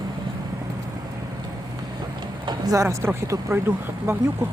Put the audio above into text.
Зараз трохи тут пройду багнюку.